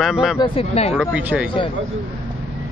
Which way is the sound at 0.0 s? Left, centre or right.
Centre.